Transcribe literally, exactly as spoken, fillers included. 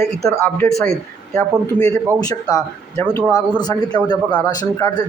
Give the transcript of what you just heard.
इतर अपडेट्स आहेत त्या पण तुम्ही येथे पाहू शकता, ज्या मी तुम्हाला अगोदर सांगितल्या होत्या. बघा, राशन कार्ड.